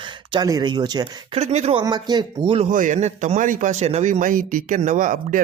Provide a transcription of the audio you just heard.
ચાલી રહ્યો છે. ખેડૂત મિત્રો, આમાં ક્યાંય ભૂલ હોય અને તમારી પાસે નવી માહિતી કે નવા અપડેટ.